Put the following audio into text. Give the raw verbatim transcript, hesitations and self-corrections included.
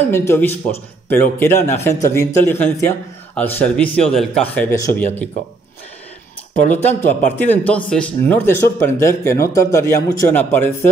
Realmente obispos, pero que eran agentes de inteligencia al servicio del K G B soviético. Por lo tanto, a partir de entonces, no es de sorprender que no tardaría mucho en aparecer